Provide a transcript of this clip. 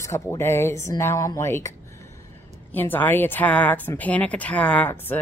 Couple of days, and now I'm like anxiety attacks and panic attacks.